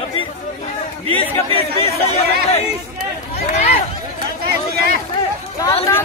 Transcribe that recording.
20 का 20 20 सही है।